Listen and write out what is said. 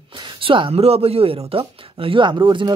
सो हाम्रो अब यो हेरौँ त, यो हाम्रो ओरिजिनल।